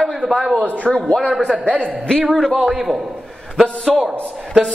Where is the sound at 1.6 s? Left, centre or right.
Left.